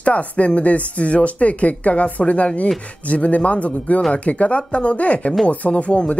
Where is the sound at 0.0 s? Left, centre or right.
Left.